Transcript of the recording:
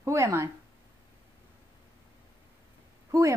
Who am I? Who am